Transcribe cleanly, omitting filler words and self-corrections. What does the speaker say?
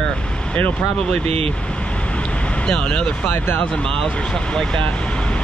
It'll probably be, no, another 5,000 miles or something like that.